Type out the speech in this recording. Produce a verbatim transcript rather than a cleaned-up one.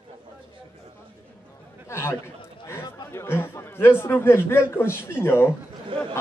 Tak. Jest również wielką świnią.